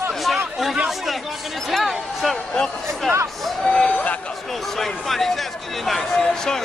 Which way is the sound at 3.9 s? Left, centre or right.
Left.